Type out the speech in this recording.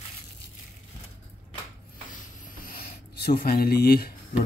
So finally ये।